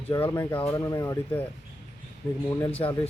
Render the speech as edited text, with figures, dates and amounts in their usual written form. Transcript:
ఉద్యోగాలు మేము కావాలని మేము అడిగితే మీకు 3 నెలలు శాలరీ.